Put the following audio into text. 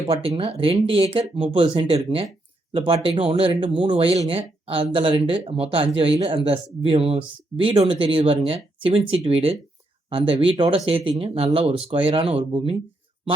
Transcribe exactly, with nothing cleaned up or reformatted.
பார்த்தீங்கன்னா ரெண்டு ஏக்கர் முப்பது சென்ட் இருக்குங்க. இதில் பார்த்தீங்கன்னா ஒன்று ரெண்டு மூணு வயலுங்க. அதில் ரெண்டு மொத்தம் அஞ்சு வயல். அந்த வீடு ஒன்று தெரியுது பாருங்க, சிமெண்ட் சீட் வீடு. அந்த வீட்டோட சேர்த்திங்க நல்லா ஒரு ஸ்கொயரான ஒரு பூமி.